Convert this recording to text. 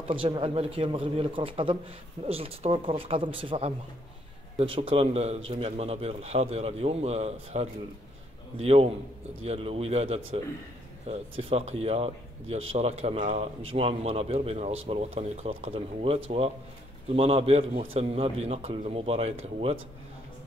الجامعة الملكية المغربية لكرة القدم من أجل تطوير كرة القدم بصفة عامة. شكرا لجميع المنابر الحاضرة اليوم في هذا اليوم ديال ولادة اتفاقية ديال الشراكة مع مجموعة من المنابر بين العصبة الوطنية لكرة القدم هواة والمنابر المهتمة بنقل مباريات الهواة.